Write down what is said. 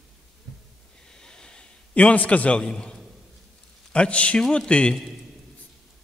И он сказал ему: «Отчего ты